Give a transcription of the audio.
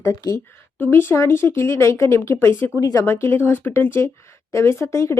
की तुम्ही शहानिशा केली नाही का नेमके पैसे कुणी जमा केलेत हॉस्पिटलचे? त्यावेळेस आता इकडे.